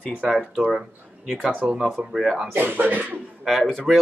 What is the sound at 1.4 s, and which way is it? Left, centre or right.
Speech, right.